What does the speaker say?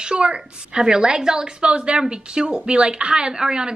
Shorts. Have your legs all exposed there and be cute. Be like, hi, I'm Ariana.